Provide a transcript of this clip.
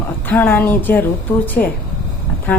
અથાણાની જે ઋતુ છે, અથાણા.